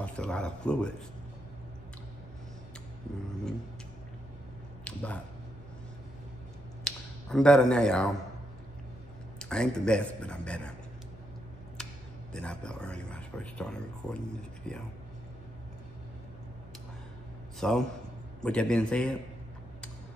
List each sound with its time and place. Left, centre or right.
0.0 s speech: centre
4.8 s speech: centre
6.8 s a sound: centre
9.4 s a man's voice: centre
11.8 s a man's voice: centre
17.6 s a man's voice: centre